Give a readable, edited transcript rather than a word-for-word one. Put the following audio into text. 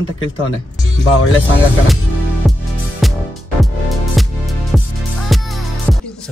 ಅಂತ ಕೇಳ್ತಾವನೆ. ಬಾ, ಒಳ್ಳೆ ಸಾಂಗ್ ಹಾಕೋಣ.